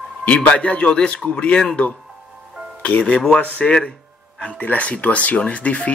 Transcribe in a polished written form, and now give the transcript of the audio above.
Y vaya yo descubriendo qué debo hacer ante las situaciones difíciles.